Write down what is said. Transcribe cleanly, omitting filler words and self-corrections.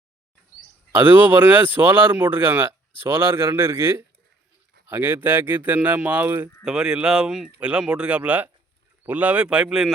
அதுவும் பாருங்கள், சோலாரும் போட்டிருக்காங்க. சோலார் கரண்ட்டு இருக்குது. அங்கே தேக்கு, தென்னை, மாவு இந்த மாதிரி எல்லாம் போட்டிருக்காப்புல. ஃபுல்லாகவே பைப் லைன்.